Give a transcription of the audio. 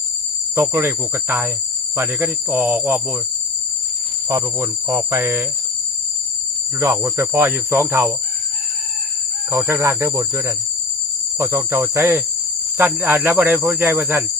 ตกเลยกูก็ตาย บัดนี้ก็ได้ออกบน ออกไปบน ออกไปอยู่นอกบนไปพ้ออีกสองเฒ่า เขาทั้งล่างทั้งบนด้วยนั่น พ้อสองเฒ่าใส่สั้น แล้วบ่ได้พอใจว่าซั่น